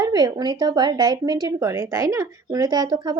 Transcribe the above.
পারবে? উনি তো আবার ডায়েট মেনটেন করে, তাই না? উনি তো এত খাবার।